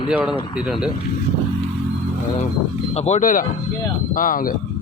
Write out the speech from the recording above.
വണ്ടി അവിടെ നിർത്തിയിട്ടുണ്ട്. ആ, പോയിട്ട് വരാം. ആ, ഓക്കെ.